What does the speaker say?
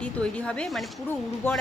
তৈরি হবে, মানে পুরো উর্বর।